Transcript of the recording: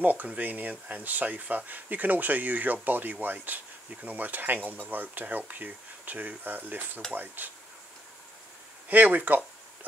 More convenient and safer. You can also use your body weight. You can almost hang on the rope to help you to lift the weight. Here we've got